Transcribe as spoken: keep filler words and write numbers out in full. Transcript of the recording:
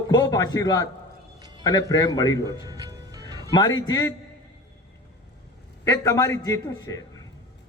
ખૂબ આશીર્વાદ અને પ્રેમ મળી રહ્યો છે. મારી જીત એ તમારી જીત હશે.